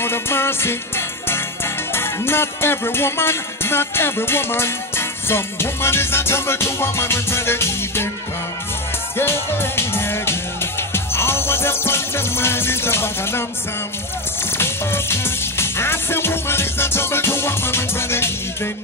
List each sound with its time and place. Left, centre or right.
0.0 s music: left
9.2 s music: left
14.6 s music: left